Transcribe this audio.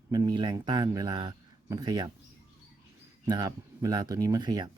มันมีแรงต้านเวลามันขยับ นะครับ เวลาตัวนี้มันขยับ